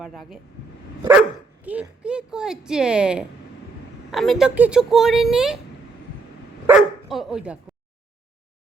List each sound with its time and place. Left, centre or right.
0.0 s speech: centre
1.6 s speech: centre
6.7 s speech: centre